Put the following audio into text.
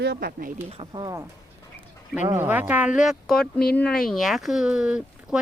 เลือกแบบไหนดีคะพ่อ หมายถึงว่าการเลือก Gold Mint อะไรอย่างเงี้ยคือควร